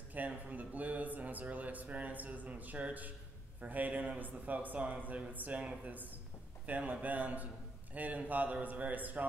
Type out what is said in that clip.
Came from the blues and his early experiences in the church. For Hayden, it was the folk songs that he would sing with his family band. Hayden thought there was a very strong